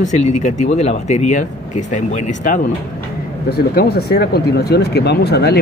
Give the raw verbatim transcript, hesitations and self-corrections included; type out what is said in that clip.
Es el indicativo de la batería que está en buen estado, ¿no? Entonces lo que vamos a hacer a continuación es que vamos a darle